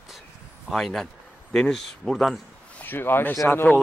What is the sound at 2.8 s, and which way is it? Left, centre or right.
Speech, left.